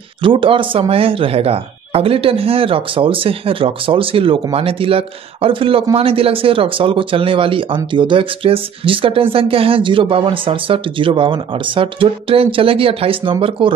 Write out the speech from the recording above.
Root और समय रहेगा। अगली ट्रेन है रक्सौल से है, रक्सौल से लोकमान्य तिलक और फिर लोकमान्य तिलक से रक्सौल को चलने वाली अंत्योदय एक्सप्रेस, जिसका ट्रेन संख्या है 05267 05268, जो ट्रेन चलेगी 28 नवंबर को।